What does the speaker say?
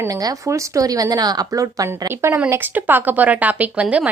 பண்ணுங்க. Full story வந்து நான் அப்லோட் பண்ணுறேன். இப்போ நம்ம நெக்ஸ்ட் பார்க்க போகிற டாபிக் வந்து